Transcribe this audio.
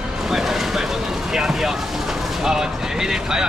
莫予你听著，啊，一个彼个台仔。